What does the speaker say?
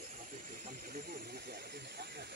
180 pun enak ya, tapi.